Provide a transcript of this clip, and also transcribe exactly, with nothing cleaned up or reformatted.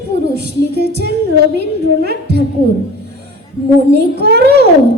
পুরুষ লিখেছেন রবীন্দ্রনাথ ঠাকুর। মনে করো।